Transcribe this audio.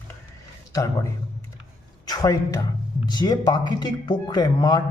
তারপরে ছয়টা, যে প্রাকৃতিক প্রক্রিয়ায়।